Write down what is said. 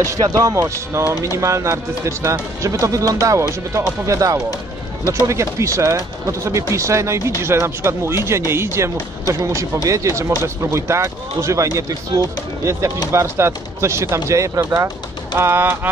Świadomość, no, minimalna, artystyczna, żeby to wyglądało, żeby to opowiadało. No człowiek jak pisze, no to sobie pisze, no i widzi, że na przykład mu idzie, nie idzie, ktoś mu musi powiedzieć, że może spróbuj tak, używaj nie tych słów, jest jakiś warsztat, coś się tam dzieje, prawda? A